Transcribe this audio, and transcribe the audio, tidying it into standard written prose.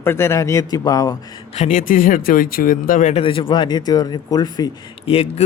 അപ്പോഴത്തേന് അനിയത്തി പാവം, അനിയത്തി ചോദിച്ചു എന്താ വേണ്ടതെന്ന് ചോദിച്ചപ്പോൾ അനിയത്തി പറഞ്ഞു കുൾഫി, എഗ്ഗ്.